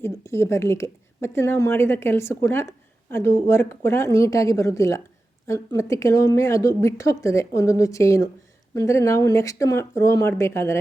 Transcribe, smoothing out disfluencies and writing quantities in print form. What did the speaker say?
ಇದು ಹೀಗೆ ಬರಲಿಕ್ಕೆ. ಮತ್ತು ನಾವು ಮಾಡಿದ ಕೆಲಸ ಕೂಡ ಅದು ವರ್ಕ್ ಕೂಡ ನೀಟಾಗಿ ಬರುವುದಿಲ್ಲ. ಮತ್ತು ಕೆಲವೊಮ್ಮೆ ಅದು ಬಿಟ್ಟು ಹೋಗ್ತದೆ ಒಂದೊಂದು ಚೈನು. ಅಂದರೆ ನಾವು ನೆಕ್ಸ್ಟ್ ರೋ ಮಾಡಬೇಕಾದ್ರೆ.